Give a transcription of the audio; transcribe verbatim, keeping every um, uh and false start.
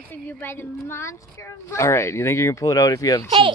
By the monster. All right, you think you can pull it out if you have Hey.